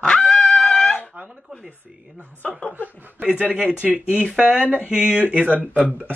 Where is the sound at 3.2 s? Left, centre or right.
Right.